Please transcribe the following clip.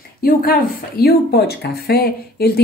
E o pó de café, ele tem